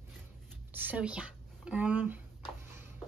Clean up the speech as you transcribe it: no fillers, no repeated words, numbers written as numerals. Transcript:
So yeah.